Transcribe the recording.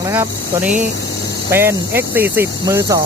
นะครับ ตัวนี้เป็น X40 มือ